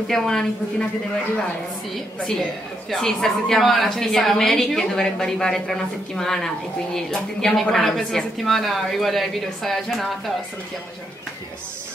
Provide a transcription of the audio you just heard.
Salutiamo la nipotina che deve arrivare? Sì, perché sì, salutiamo la figlia di Mary che dovrebbe arrivare tra una settimana e quindi l'attendiamo con ansia. La prossima settimana riguarda il video sarà già nata, la salutiamo già. Yes.